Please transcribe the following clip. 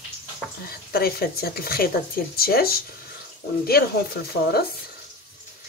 الطريفات هاد الفخيضات ديال الدجاج ونديرهم في الفورص.